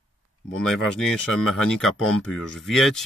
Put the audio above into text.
Bo najważniejsze, mechanika pompy już wiecie.